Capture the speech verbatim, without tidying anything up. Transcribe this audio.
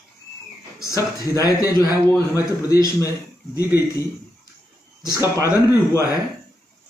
सख्त हिदायतें जो हैं वो हिमाचल प्रदेश में दी गई थी, जिसका पालन भी हुआ है।